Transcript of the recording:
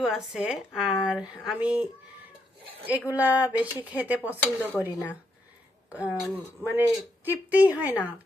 আছে, আর আমি এগুলা বেশি খেতে পছন্দ করি না, মানে তৃপ্তিই হয় না।